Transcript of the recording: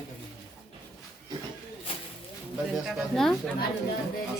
না?